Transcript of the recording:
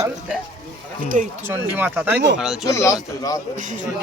চণ্ডী মাতা, তাই তো? আড়াল চণ্ডী মাতা।